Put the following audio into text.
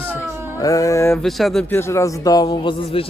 Wyszedłem pierwszy raz z domu, bo zazwyczaj